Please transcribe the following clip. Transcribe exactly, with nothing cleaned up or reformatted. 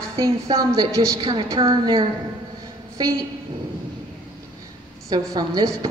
Seen some that just kind of turn their feet. So from this